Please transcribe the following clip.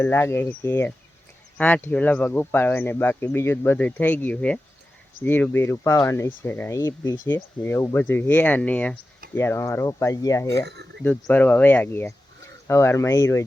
લાગે છે કે હાંઠિયું લગભગ ઉપાડવાને, બાકી બીજું તો બધું થઈ ગયું છે. જીરું બીરું પાવાનું છે, એ બી છે, એવું બધું છે. અને ત્યારે અમારા પપ્પા ગયા છે દૂધ ભરવા વયા ગયા સવારમાં. એ રોજ.